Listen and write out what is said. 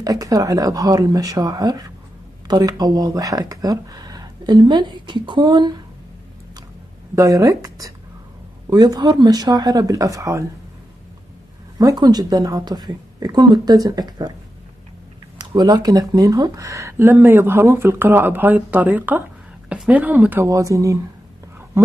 أكثر على إظهار المشاعر بطريقة واضحة أكثر. الملك يكون direct ويظهر مشاعره بالأفعال، ما يكون جدا عاطفي، يكون متزن أكثر. ولكن اثنينهم لما يظهرون في القراءة بهاي الطريقة اثنينهم متوازنين.